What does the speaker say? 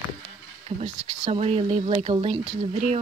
Somebody leave like a link to the video.